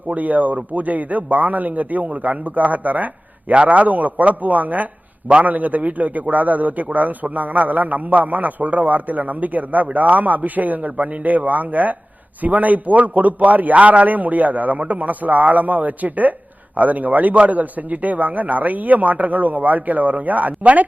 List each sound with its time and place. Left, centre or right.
0.1 s a man's voice: right